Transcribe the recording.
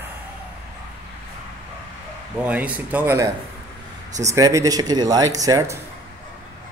Bom, é isso então, galera. Se inscreve e deixa aquele like, certo?